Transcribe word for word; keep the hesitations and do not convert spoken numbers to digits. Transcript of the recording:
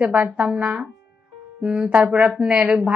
পারতাম না। তারপর আপনার।